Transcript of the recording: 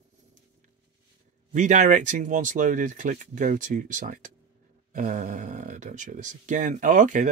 Redirecting once loaded, click go to site. Don't show this again. Oh, okay,